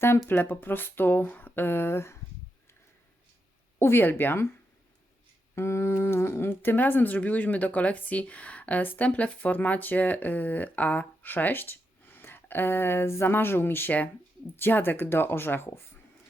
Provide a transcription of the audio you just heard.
Stemple po prostu uwielbiam. Tym razem zrobiłyśmy do kolekcji stemple w formacie A6. Zamarzył mi się dziadek do orzechów.